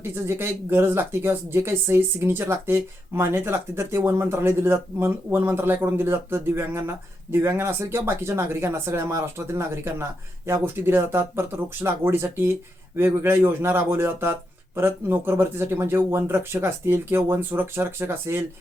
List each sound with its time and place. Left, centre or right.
0.0 s speech: right